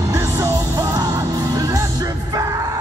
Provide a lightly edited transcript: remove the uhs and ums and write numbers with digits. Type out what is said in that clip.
This so far, electrified.